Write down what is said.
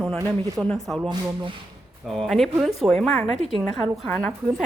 หนูหน่อยเนี่ยมีกี่ต้นเนอะเสารวมรวมรวม อันนี้พื้นสวยมากนะที่จริงนะคะ ลูกค้านะพื้นแผ่น